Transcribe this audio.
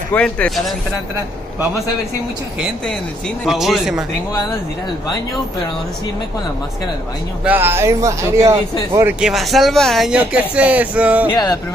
Cuentes. Tran, tran, tran. Vamos a ver si hay mucha gente en el cine. Muchísima. Paul, tengo ganas de ir al baño, pero no sé si irme con la máscara al baño. Ay, Mario, ¿por qué vas al baño? ¿Qué es eso? Mira, la primera